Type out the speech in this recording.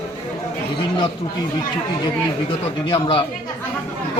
বিভিন্ন ত্রুটি বিচ্যুতি যেগুলি বিগত দিনে আমরা।